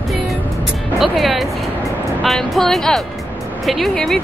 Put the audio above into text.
There. Okay guys, I'm pulling up. Can you hear me?